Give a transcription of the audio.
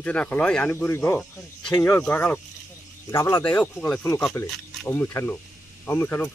Chena kholoi ani bwrwi bo khengyo gagalo gabla dayo khuklai phunu kapele o muikhano. O muikhano.